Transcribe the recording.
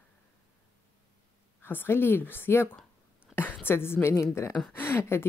خاص غير اللي يلبس ياكو. 89 درهم. هذه.